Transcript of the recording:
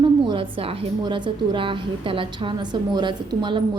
मोराचं आहे, मोराचा तुरा आहे, त्याला छान असं मोराचं तुम्हाला.